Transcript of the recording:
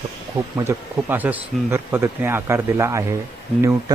खूप म्हणजे खूप असं सुंदर पद्धतीने आकार दिला आहे. न्यूटन.